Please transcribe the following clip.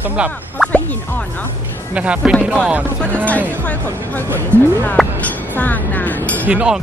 สำหรับ เขาใช้หินอ่อนเนาะ นะครับเป็นหินอ่อน เขาก็จะใช้ค่อยๆขนค่อยๆขนใช้เวลาสร้างนาน หินอ่อน